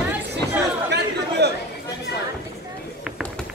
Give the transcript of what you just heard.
C'est juste 4 murs.